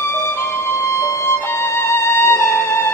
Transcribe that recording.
(no speech)